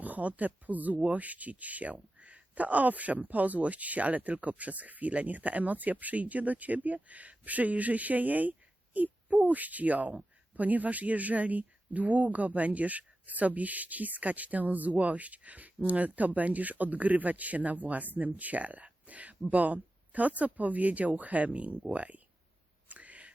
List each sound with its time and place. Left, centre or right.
0.0 s a woman's voice: right
22.9 s whispering: right